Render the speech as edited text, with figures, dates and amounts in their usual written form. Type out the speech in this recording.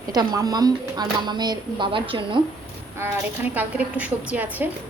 এটা মাম্মাম আর মামামের বাবার জন্য। আর এখানে কালকের একটু সবজি আছে।